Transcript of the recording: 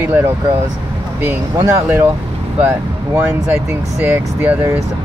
Little girls being, well, not little, but one's I think 6, the other's